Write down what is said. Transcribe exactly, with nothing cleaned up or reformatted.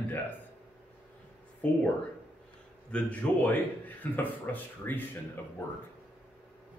Death. Four, the joy and the frustration of work.